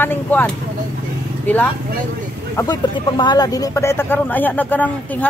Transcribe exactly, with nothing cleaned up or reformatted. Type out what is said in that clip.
Aning kuan? Pila? Agoy, perti pang mahala dili pa dai ta karon aya na kanang tingha.